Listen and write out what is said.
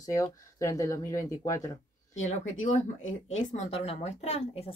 Museo durante el 2024. ¿Y el objetivo es montar una muestra? ¿Es